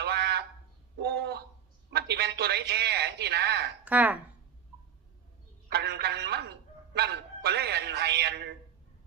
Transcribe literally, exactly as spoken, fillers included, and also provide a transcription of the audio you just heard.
ว่าโอ้มันสิเป็นตัวใดแท้จังซี่นะ ค่ะ กันกันมันนั่นก็เลยอันให้อัน